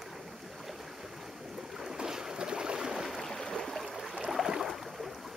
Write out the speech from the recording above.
(no speech)